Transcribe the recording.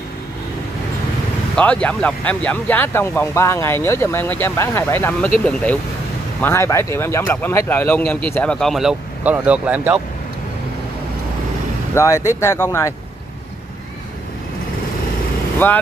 Có giảm lọc em giảm giá trong vòng 3 ngày, nhớ cho em cho em bán 275 mới kiếm được triệu. Mà 27 triệu em giảm lọc em hết lời luôn nha, em chia sẻ bà con mình luôn. Con nào được là em chốt. Rồi tiếp theo con này. Và.